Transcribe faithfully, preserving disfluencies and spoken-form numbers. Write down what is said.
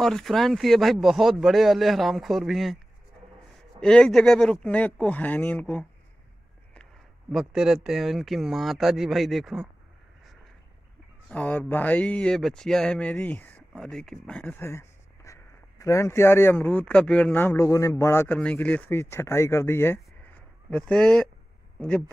और फ्रेंड्स ये भाई बहुत बड़े वाले हरामखोर भी हैं, एक जगह पे रुकने को है नहीं, इनको भगते रहते हैं। इनकी माता जी भाई देखो, और भाई ये बच्चिया है मेरी और एक भैंस है। फ्रेंड्स यार ये अमरूद का पेड़ ना हम लोगों ने बड़ा करने के लिए इसकी छटाई कर दी है। वैसे जब।